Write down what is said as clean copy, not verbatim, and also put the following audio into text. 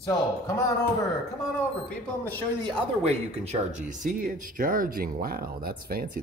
So come on over, people. I'm going to show you the other way you can charge these. See, it's charging. Wow, that's fancy.